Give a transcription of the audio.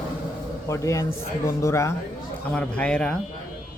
Audience বন্ধুরা, আমার ভাইয়েরা।